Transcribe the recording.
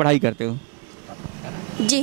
पढ़ाई करते हो? जी।